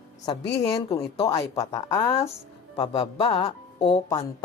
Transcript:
Sabihin kung ito ay pataas, pababa o pantay.